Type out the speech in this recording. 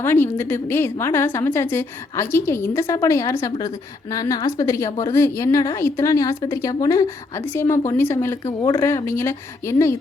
பவானி வந்துட்டு, டேய் வாடா சமைச்சாச்சு. ஐயய்ய இந்த சாப்பாடை யார் சாப்பிட்றது, நான் என்ன ஆஸ்பத்திரிக்கா போகிறது, என்னடா இத்தனை நீ ஆஸ்பத்திரிக்கா போனேன், அதிசயமாக பொன்னி சமையலுக்கு ஓடுற அப்படிங்கல, என்ன.